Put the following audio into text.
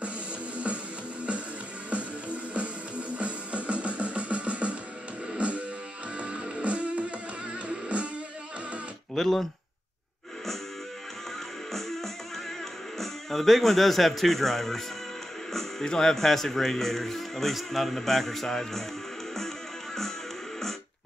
Little one. Now the big one does have two drivers. These don't have passive radiators, at least not in the back or sides.